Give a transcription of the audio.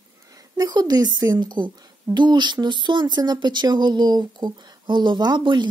Не ходи, синку, душно, сонце напече головку, голова болітиме.